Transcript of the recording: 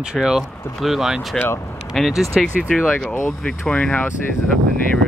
Trail, the Blue Line Trail, and it just takes you through like old Victorian houses of the neighborhood.